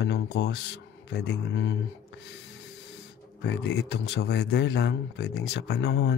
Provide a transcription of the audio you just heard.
Anong cause. Pwede itong sa weather lang, pwedeng sa panahon.